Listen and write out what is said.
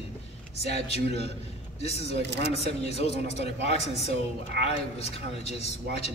Zab Judah. This is like around the 7 years old when I started boxing, so I was kind of just watching.